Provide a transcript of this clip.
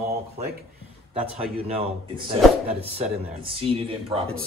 Click. That's how you know that it's set in there. It's seated in properly.